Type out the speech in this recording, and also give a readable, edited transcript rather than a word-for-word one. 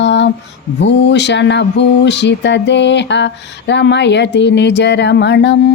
భూషణభూషితదేహ రమయతి నిజరమణం.